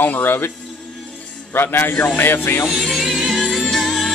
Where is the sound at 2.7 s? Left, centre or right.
Centre.